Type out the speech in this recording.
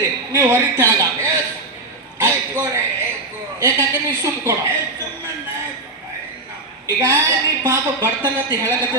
ನೀವು ಹೊರಗೆ ತೆಳಗ. ಏಕಾಕ ನೀ ಸುಮ್ ಕೊಡ. ಈಗ ನೀ ಪಾಪ ಬರ್ತಾನಂತ ಹೇಳಕತ್ತಿ.